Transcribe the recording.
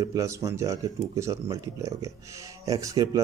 Plus 1 जाके 2 के साथ मल्टीप्लाई हो गया, एक्स स्क्वायर।